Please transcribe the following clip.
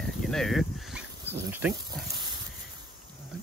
You know, this is interesting.